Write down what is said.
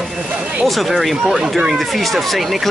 Also very important during the feast of St. Nicholas.